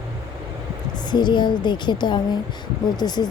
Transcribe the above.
Serial দেখে তো আমি বলতেছি।